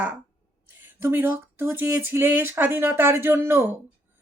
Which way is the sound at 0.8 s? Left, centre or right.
Right.